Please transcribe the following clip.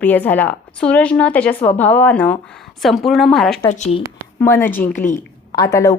झाला. सूरजनं त्याच्या स्वभावानं संपूर्ण महाराष्ट्राची मन जिंकली. आता.